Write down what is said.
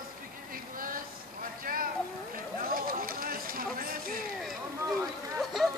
Speaking English. Watch out. No, English, English.